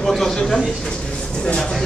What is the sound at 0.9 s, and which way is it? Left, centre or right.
Speech, left.